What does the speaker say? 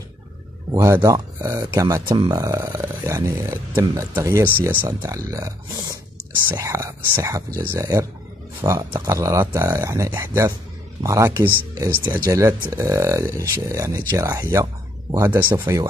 وهذا كما تم يعني تم تغيير السياسة نتاع الصحة في الجزائر، فتقررت يعني إحداث مراكز استعجالات يعني جراحية، وهذا سوف.